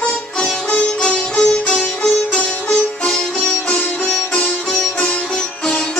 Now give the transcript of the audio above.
(no speech)